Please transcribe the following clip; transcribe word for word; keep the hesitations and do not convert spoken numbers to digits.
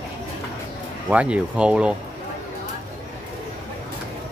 Quá nhiều khô luôn.